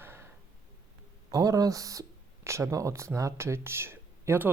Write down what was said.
Oraz trzeba odznaczyć, ja to